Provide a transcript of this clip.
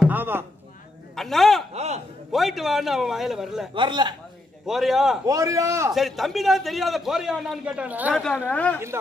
ஆமா. அண்ணா போயிட்டு வான்னு அவன் வாயில வரல. வரல. போறியா? போறியா? சரி, தம்பி தான் தெரியாத போறியா அண்ணான்னு கேட்டானே. கேட்டானே. இந்த.